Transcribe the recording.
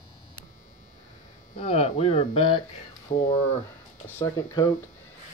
Alright, we are back for a second coat.